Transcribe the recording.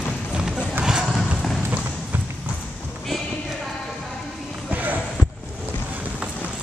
And go back.